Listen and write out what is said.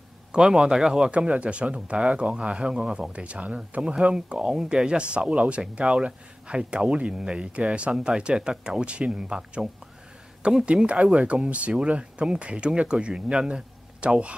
各位網友大家好啊！今日就想同大家講下香港嘅房地產啦。咁香港嘅一手樓成交咧係9年嚟嘅新低，即係得9500宗。咁點解會係咁少呢？咁其中一個原因咧，就